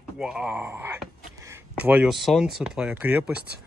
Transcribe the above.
Вау! Твое солнце, твоя крепость.